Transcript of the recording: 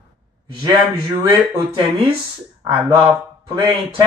J'aime jouer au tennis. I love playing tennis.